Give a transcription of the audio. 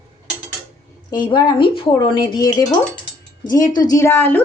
এইবার আমি ফোড়নে দিয়ে দেব, যেহেতু জিরা আলু।